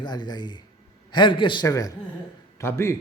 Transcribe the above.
Ali dayıyı. Herkes sever. Tabii.